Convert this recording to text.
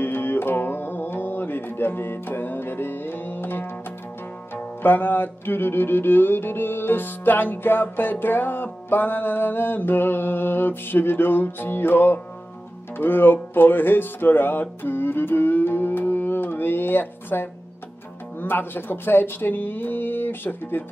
Pana Staňka Petra, pana vševědoucího, polyhistora, vědce. Má to všechno přečtený, všechny ty.